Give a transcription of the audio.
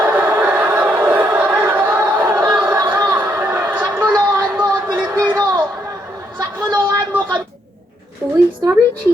Saklolohan mo ang Pilipino! Saklolohan mo kami! Uy, strawberry cheese.